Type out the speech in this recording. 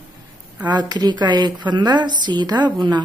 आखिरी का एक फंदा सीधा बुना।